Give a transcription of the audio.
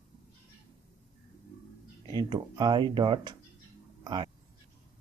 into I dot I.